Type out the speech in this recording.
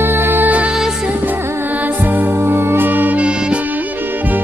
สง่าสม